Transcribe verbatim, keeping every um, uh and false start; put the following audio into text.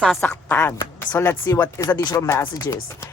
Nasasaktan. So let's see what is additional messages.